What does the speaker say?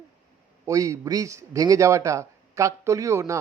ওই ব্রিজ ভেঙে যাওয়াটা কাকতালীয় না।